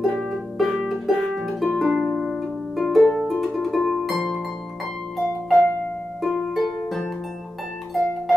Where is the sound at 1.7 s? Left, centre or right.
Centre.